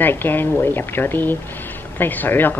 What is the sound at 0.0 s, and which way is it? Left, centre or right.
Speech, left.